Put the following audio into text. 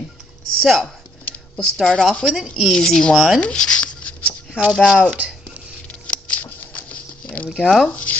So we'll start off with an easy one. How about, there we go.